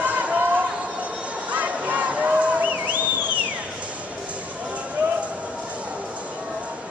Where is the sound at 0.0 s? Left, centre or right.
Right.